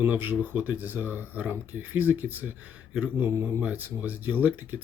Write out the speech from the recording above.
Вона вже виходить за рамки фізики, це, ну, мається на увазі діалектики.